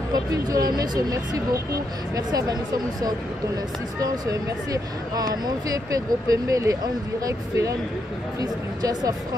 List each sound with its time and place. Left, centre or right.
0.1 s speech: right
4.0 s speech: right